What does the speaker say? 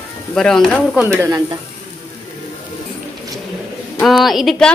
ಬರೋ ಹಂಗ ಹುರ್ಕೊಂಡ್ಬಿಡೋಣಂತ. ಇದಕ್ಕೆ.